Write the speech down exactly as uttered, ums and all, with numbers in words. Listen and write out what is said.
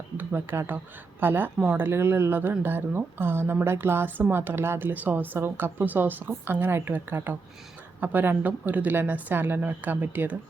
ഇതും വെക്കാം കേട്ടോ. പല മോഡലുകളിലുള്ളത് ഉണ്ടായിരുന്നു. നമ്മുടെ ഗ്ലാസ് മാത്രമല്ല, അതിൽ സോസറും കപ്പും സോസറും അങ്ങനെ ആയിട്ട് വെക്കാം കേട്ടോ. അപ്പോൾ രണ്ടും ഒരു ഇതിൽ തന്നെ സ്റ്റാൻഡിൽ തന്നെ വെക്കാൻ പറ്റിയത്.